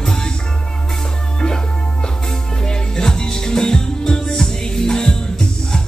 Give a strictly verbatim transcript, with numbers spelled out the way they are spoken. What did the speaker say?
Ela diz que me ama, mas sei que não.